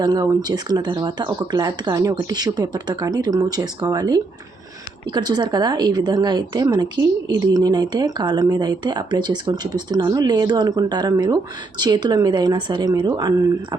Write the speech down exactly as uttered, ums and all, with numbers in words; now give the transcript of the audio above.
విధంగా ఉంచేసుకున్న తర్వాత ఒక క్లాత్ కానీ ఒక టిష్యూ పేపర్తో కానీ రిమూవ్ చేసుకోవాలి. ఇక్కడ చూసారు కదా, ఈ విధంగా అయితే మనకి ఇది నేనైతే కాళ్ళ మీద అయితే అప్లై చేసుకొని చూపిస్తున్నాను. లేదు అనుకుంటారా మీరు చేతుల మీద అయినా సరే మీరు అన్.